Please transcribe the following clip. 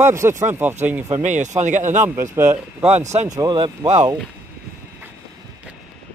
Purpose of Trainspotting for me is trying to get the numbers, but Grand Central, well.